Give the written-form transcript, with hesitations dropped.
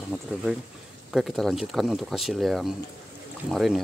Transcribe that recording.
Warahmatullahi wabarakatuh. Oke, kita lanjutkan untuk hasil yang kemarin ya.